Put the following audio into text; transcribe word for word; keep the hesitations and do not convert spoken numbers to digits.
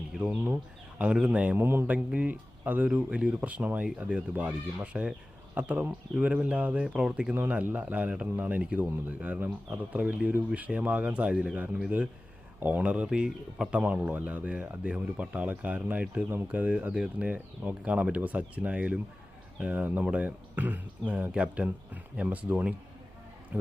എനിക്ക് തോന്നുന്നു അങ്ങനൊരു നിയമമുണ്ടെങ്കിൽ അതൊരു വലിയൊരു പ്രശ്നമായി അദ്ദേഹത്തെ ബാധിക്കും. പക്ഷേ അത്ര വിവരമില്ലാതെ പ്രവർത്തിക്കുന്നവനല്ല ലാലേട്ടൻ എന്നാണ് എനിക്ക് തോന്നുന്നത്. കാരണം അതത്ര വലിയൊരു വിഷയമാകാൻ സാധ്യതയില്ല. കാരണം ഇത് ഓണററി പട്ടമാണല്ലോ, അല്ലാതെ അദ്ദേഹം ഒരു പട്ടാളക്കാരനായിട്ട് നമുക്കത് അദ്ദേഹത്തിനെ നോക്കി കാണാൻ പറ്റും. ഇപ്പോൾ സച്ചിനായാലും നമ്മുടെ captain M S Dhoni.